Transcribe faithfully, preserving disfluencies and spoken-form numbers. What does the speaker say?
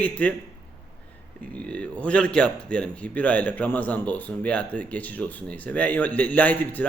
Gitti. Hocalık yaptı diyelim ki bir aylık Ramazan'da olsun veya da geçici olsun neyse veya ilahiyatı bitiren.